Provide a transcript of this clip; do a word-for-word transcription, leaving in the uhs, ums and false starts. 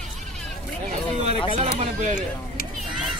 கல்யாணம் பண்ண போறாரு.